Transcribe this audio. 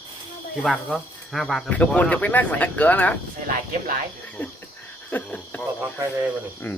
กี่บาทก็ 5 บาท เกลือป่นจะไปนักนะ เกลือนะ ใส่หลายเก็บหลาย พอใส่เลยบ่นี่